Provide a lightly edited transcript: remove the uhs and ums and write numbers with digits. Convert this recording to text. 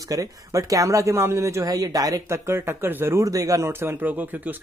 करे। But camera के मामले में जो है ये डायरेक्ट टक्कर जरूर देगा नोट 7 प्रो को, क्योंकि उसका